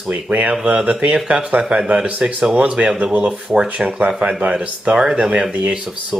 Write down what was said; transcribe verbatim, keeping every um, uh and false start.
Week. We have uh, the Three of Cups clarified by the Six of Wands. We have the Wheel of Fortune clarified by the Star. Then we have the Ace of Swords.